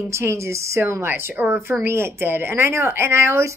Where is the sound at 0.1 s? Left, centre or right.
Right.